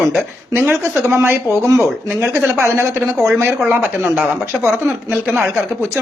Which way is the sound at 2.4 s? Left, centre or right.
Right.